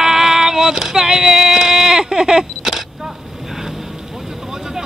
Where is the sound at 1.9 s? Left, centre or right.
Right.